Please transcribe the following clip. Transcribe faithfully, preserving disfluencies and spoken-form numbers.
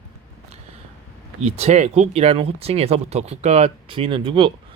이 제국이라는 호칭에서부터 국가가 주인은 누구?